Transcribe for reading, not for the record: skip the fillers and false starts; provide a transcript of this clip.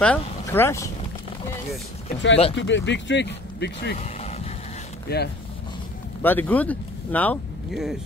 Fell? Crash? Yes. Try to be big trick, big trick. Yeah. But good now? Yes.